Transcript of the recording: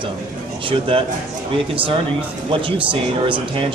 Should that be a concern, or what you've seen, or is intangible?